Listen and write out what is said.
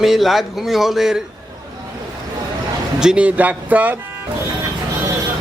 আমি life homeo হলের যিনি ডাক্তার।